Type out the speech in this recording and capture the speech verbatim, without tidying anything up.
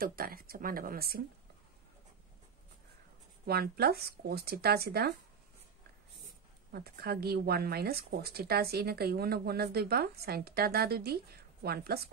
ꯇꯧ ꯇꯥꯔꯦ ꯆꯞ ꯃꯥꯟꯅꯕ ꯃꯁꯤꯡ ꯋꯥꯟ ꯄ꯭ꯂꯁ ꯀꯣꯁ ꯊꯤꯇꯥꯁꯤꯗ ꯃꯈꯥꯒꯤ ꯋꯥꯟ ꯃꯥꯏꯅꯁ ꯀꯣꯁ ꯊꯤꯇꯥꯁꯤ ꯑꯩꯅ ꯀꯩ ꯑꯣꯟꯅꯕ ꯍꯣꯠꯅꯗꯣꯏꯕ ꯁꯥꯏꯟ ꯊꯤꯇꯥꯗ ꯑꯗꯨꯗꯤ ꯋꯥꯟ ꯄ꯭ꯂꯁ꯫